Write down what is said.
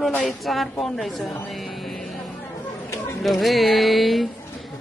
ल, यो 4 पाउन्ड रहेछ। ल है।